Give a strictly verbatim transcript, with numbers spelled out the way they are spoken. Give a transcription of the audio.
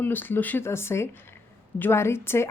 लुसलुशीत असे ज्वारीचे.